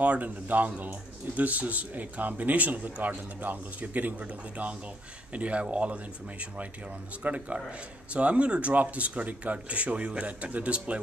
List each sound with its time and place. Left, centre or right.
0.0 s speech: right
7.2 s speech: right